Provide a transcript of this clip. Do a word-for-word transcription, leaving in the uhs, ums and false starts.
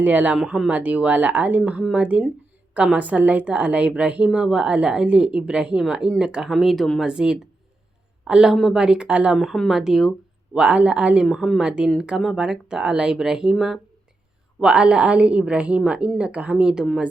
আলা মুহাম্মাদি ওয়া আলা আলি মুহাম্মাদিন কামা সাল্লাইতা আলা ইব্রাহিমা ওয়া আলা আলি ইব্রাহিমা ইন্নাকা হামিদুম মাজিদ। আল্লাহুম্মা বারিক আলা মুহাম্মাদি ওয়া আলা আলি মুহাম্মাদিন কামা বারাকতা আলা ইব্রাহিমা ওয়া আলা আলি ইব্রাহিমা ইন্নাকা হামিদুম মাজিদ।